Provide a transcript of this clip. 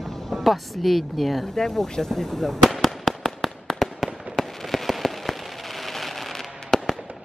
Последняя. Не дай бог сейчас не туда.